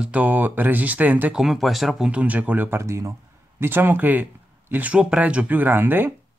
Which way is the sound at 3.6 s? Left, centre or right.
Right.